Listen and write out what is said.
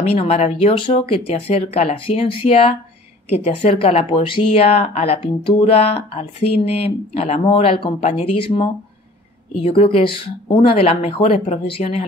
Camino maravilloso que te acerca a la ciencia, que te acerca a la poesía, a la pintura, al cine, al amor, al compañerismo. Y yo creo que es una de las mejores profesiones.